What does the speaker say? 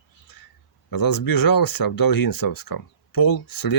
Разбежался в Долгинцевском пол.